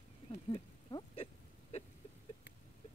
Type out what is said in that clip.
Oops.